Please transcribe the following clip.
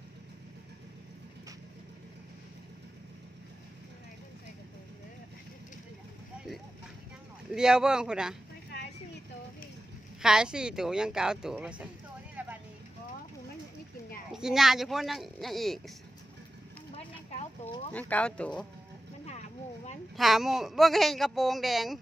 เลี้ยวเบิ่งพุ่นน่ะ ขายสี่ตัวพี่ ขายสี่ตัว ยังเก้าตัวว่าซั่น อ๋อ ผู้มันมีกินหญ้า กินหญ้าอยู่พุ้นยังอีก ทั้งเบิดยังเก้าตัว ยังเก้าตัว มันหาหมู่มัน หาหมู่ เบิ่งเห็นกระโปรงแดง